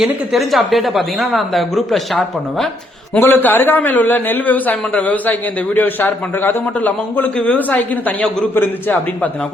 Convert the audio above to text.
எனக்கு தெரிஞ்ச அப்டேட்டை பாத்தீங்கன்னா நான் அந்த குரூப்ல ஷேர் பண்ணுவேன். உங்களுக்கு அருகாமையில் உள்ள நெல் விவசாயம் பண்ற விவசாயிக்கு இந்த வீடியோ ஷேர் பண்றது. அது மட்டும் இல்லாம உங்களுக்கு விவசாயிக்குன்னு தனியா குரூப் இருந்துச்சு அப்படின்னு பாத்தீங்கன்னா.